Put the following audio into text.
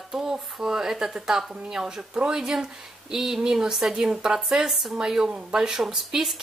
Готов. Этот этап у меня уже пройден. И минус один процесс в моем большом списке.